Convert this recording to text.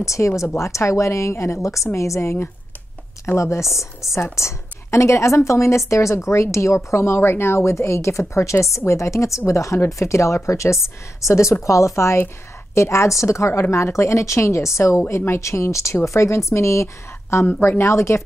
To was a black tie wedding, and it looks amazing. I love this set. And again, as I'm filming this, there's a great Dior promo right now with a gift with purchase with, I think it's with a $150 purchase. So this would qualify. It adds to the cart automatically and it changes. So it might change to a fragrance mini. Right now the gift